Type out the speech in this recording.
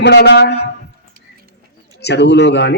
ఉండాలా? చదువులో కానీ.